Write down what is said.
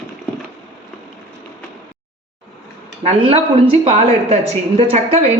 நல்லா புழிஞ்சி பால் எடுத்தாச்சு. இந்த சக்கை.